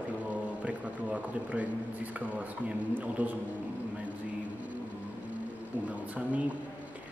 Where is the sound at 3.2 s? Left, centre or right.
Right.